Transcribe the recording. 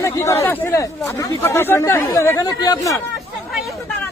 কি করতে আসছিলেন? আপনি কি করতে আসছিলেন এখানে? কি আপনার?